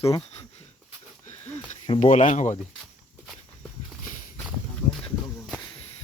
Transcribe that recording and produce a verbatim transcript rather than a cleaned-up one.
तू बोलाय नको आधी.